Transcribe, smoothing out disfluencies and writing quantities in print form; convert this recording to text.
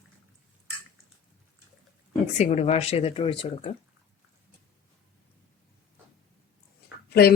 Mixie കൂടി wash ചെയ്തിട്ട് ഒഴിച്ചു കൊടുക്കാം. ഫ്ലെയിം.